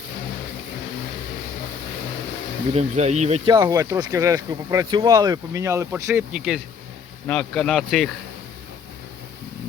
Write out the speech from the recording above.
Будемо вже її витягувати, трошки вже ж попрацювали, поміняли подшипники на цих.